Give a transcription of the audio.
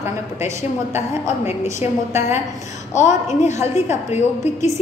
में पोटेशियम होता है और मैग्नीशियम होता है। और इन्हें हल्दी का प्रयोग भी किसी